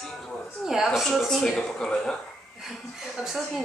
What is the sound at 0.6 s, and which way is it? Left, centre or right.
Speech, centre.